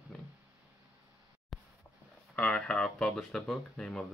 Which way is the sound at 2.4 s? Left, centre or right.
Centre.